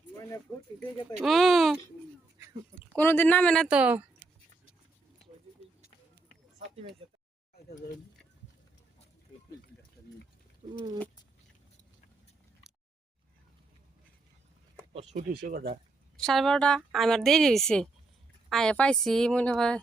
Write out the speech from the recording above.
কোনোদিন নামে না তো। ছুটি হয়েছে কটা? 12:30। আমার দেরি হয়েছে, আয়ে পাইছি মনে হয়।